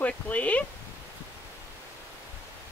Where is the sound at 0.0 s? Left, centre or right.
Centre.